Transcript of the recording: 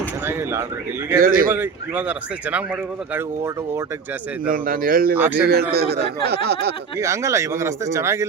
ಚೆನ್ನಾಗಿಲ್ಲ ಆಲ್ರೆಡಿ. ಈಗ ಇವಾಗ ರಸ್ತೆ ಚೆನ್ನಾಗಿ ಮಾಡಿರೋದು, ಗಾಡಿ ಓವರ್ಟೇಕ್ ಜಾಸ್ತಿ ಆಯ್ತು. ನಾನು ಹೇಳಲಿಲ್ಲ, ನೀವ್ ಹೇಳ್ತಾ ಇದ್ದೀರಾ. ಈಗ ಹಂಗಲ್ಲ, ಇವಾಗ ರಸ್ತೆ ಚೆನ್ನಾಗಿಲ್ಲ.